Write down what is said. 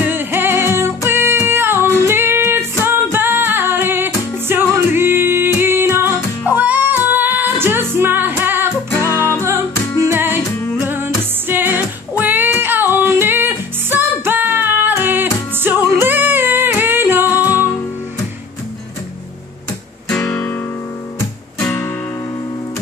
Hand. We all need somebody to lean on. Well, I just might have a problem that you'll understand. We all need somebody to lean on.